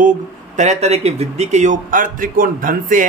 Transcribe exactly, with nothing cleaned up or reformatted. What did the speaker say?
तरह तरह के वृद्धि के योग, अर्ध त्रिकोण धन से है।